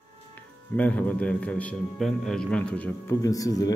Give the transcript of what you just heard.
Merhaba değerli kardeşlerim, ben Ercüment Hoca. Bugün sizlere